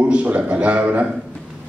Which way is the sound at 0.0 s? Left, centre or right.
Centre.